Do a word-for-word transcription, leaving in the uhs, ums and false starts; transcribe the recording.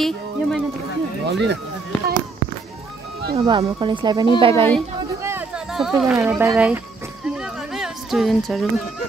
अब हाम्रो कलेजलाई पनि बाई बाई, सबैजनालाई बाई बाई स्टुडेन्ट्सहरू।